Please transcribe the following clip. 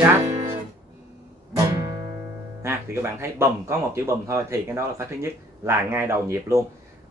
Bùm ha, thì các bạn thấy bùm, có một chữ bùm thôi thì cái đó là phát thứ nhất, là ngay đầu nhịp luôn.